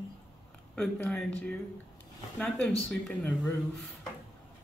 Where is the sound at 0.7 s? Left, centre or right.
Centre.